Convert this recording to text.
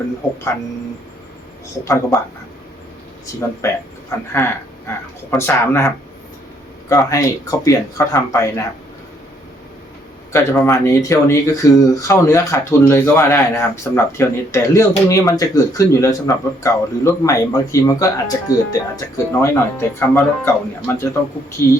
เป็น6,000 6,000กว่าบาทนะครับ4,800 1,500 6,300นะครับ ก็ให้เขาเปลี่ยนเขาทำไปนะครับ ก็จะประมาณนี้เที่ยวนี้ก็คือเข้าเนื้อขาดทุนเลยก็ว่าได้นะครับสำหรับเที่ยวนี้ แต่เรื่องพวกนี้มันจะเกิดขึ้นอยู่แล้วสำหรับรถเก่าหรือรถใหม่บางทีมันก็อาจจะเกิดแต่อาจจะเกิดน้อยหน่อย แต่คำว่ารถเก่าเนี่ยมันจะต้องคุกคี